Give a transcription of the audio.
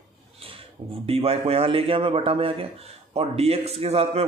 dy को यहाँ ले गया मैं, बटा में आ गया, और dx के साथ में।